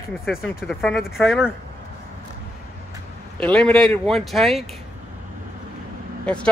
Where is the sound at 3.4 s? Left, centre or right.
Centre.